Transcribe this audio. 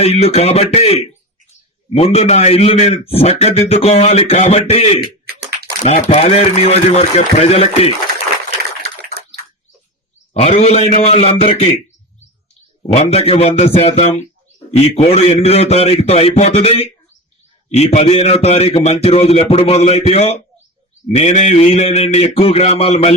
ఇల్లు కాబట్టి ముందు నా ఇల్లు నేను చక్కదిద్దుకోవాలి. కాబట్టి నా పాలేరు నియోజకవర్గ ప్రజలకి, అర్హులైన వాళ్ళందరికీ 100కి 100% ఈ కోడ్ 8వ తారీఖుతో అయిపోతుంది. ఈ 15వ తారీఖు మంచి రోజులు ఎప్పుడు మొదలైతాయో నేనే వీలైనండి ఎక్కువ గ్రామాలు మళ్ళీ.